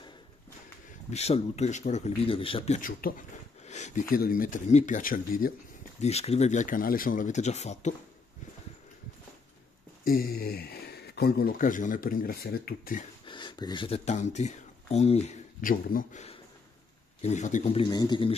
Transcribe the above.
Vi saluto, io spero che il video vi sia piaciuto, vi chiedo di mettere mi piace al video, di iscrivervi al canale se non l'avete già fatto e colgo l'occasione per ringraziare tutti, perché siete tanti ogni giorno che mi fate i complimenti, che mi